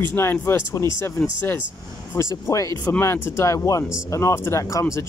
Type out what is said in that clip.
9 verse 27 says, "For it's appointed for man to die once, and after that comes the